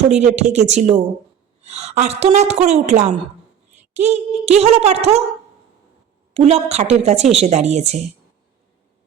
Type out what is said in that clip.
শরীরে ঠেকেছিল। আর্তনাদ করে উঠলাম, কি কি হলো পার্থ? পুলক খাটের কাছে এসে দাঁড়িয়েছে।